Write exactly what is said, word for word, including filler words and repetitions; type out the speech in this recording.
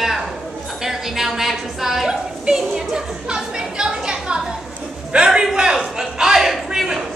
Down. Apparently now matricide. Convenient. Husband, go and get Mother. Very well, but I agree with